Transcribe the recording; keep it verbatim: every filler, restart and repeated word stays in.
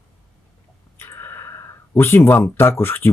Усім вам також хотів.